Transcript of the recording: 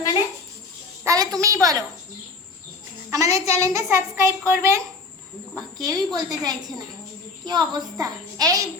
মানে তাহলে তুমিই বলো, আমাদের চ্যানেলটা সাবস্ক্রাইব করবেন। বা কেউই বলতে চাইছে না, কি অবস্থা এই।